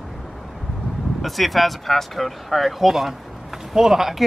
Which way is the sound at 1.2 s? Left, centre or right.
Centre.